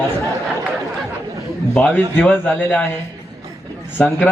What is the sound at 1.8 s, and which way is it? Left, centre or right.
Speech, centre.